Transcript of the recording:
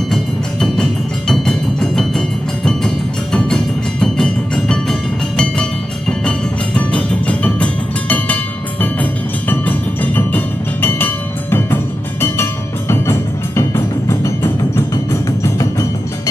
(no speech)